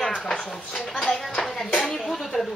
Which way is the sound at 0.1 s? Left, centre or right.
Centre.